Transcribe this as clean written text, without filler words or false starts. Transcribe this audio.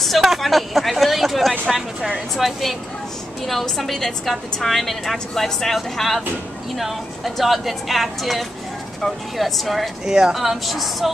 So funny. I really enjoy my time with her, and so I think, you know, somebody that's got the time and an active lifestyle to have, you know, a dog that's active. Oh, did you hear that snort? Yeah. She's so